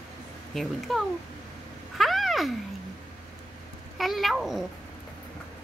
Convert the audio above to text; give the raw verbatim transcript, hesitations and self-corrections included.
Here we go. Hi. Hello.